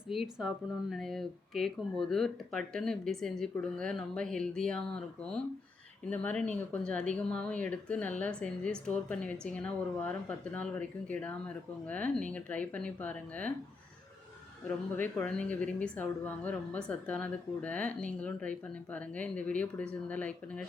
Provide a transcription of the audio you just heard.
Sweet சாப்பிடணுன்னு கேட்கும்போது பட்டுன்னு இப்படி செஞ்சு கொடுங்க, ரொம்ப ஹெல்த்தியாகவும் இருக்கும். இந்த மாதிரி நீங்கள் கொஞ்சம் அதிகமாகவும் எடுத்து நல்லா செஞ்சு ஸ்டோர் பண்ணி வச்சிங்கன்னா ஒரு வாரம் 10 நாள் வரைக்கும் கெடாமல் இருக்குங்க. நீங்கள் ட்ரை பண்ணி பாருங்கள். ரொம்பவே குழந்தைங்க விரும்பி சாப்பிடுவாங்க, ரொம்ப சத்தானது கூட. நீங்களும் ட்ரை பண்ணி பாருங்கள். இந்த வீடியோ பிடிச்சிருந்தால் லைக் பண்ணுங்கள்.